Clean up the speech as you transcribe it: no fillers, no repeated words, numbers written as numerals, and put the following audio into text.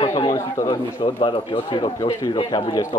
Potom oni si to rozmysleli o 2 roky, o 3 roky, o 4 roky a bude to.